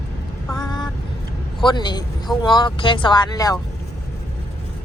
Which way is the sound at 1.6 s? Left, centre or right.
Centre.